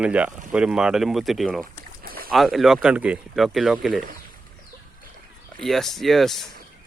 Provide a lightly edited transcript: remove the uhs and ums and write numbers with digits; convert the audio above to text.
ഇല്ല, ഒരു മടലും പൊത്തിട്ടിക്കണോ. ആ ലോക്കണ്ടേ, ലോക്കല്. Yes yes.